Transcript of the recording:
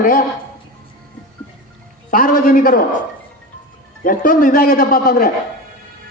ಸಾರ್ವಜನಿಕರು ಎಷ್ಟೊಂದು ಇದಾಗ್ಯದಪ್ಪ ಅಂತಂದ್ರೆ.